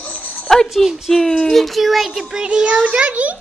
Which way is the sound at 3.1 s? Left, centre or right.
Right.